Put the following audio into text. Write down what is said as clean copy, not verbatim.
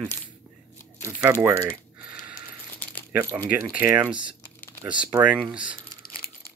In February. Yep, I'm getting cams, the springs.